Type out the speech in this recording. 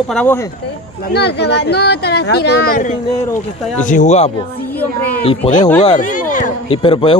Para vos. No te vas a tirar. ¿Y si jugás vos? Sí, hombre. ¿Y podés jugar? Pero podés.